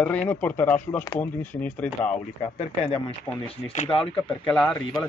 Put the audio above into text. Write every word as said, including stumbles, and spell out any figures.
Reno e porterà sulla sponda in sinistra idraulica. Perché andiamo in sponda in sinistra idraulica? Perché là arriva la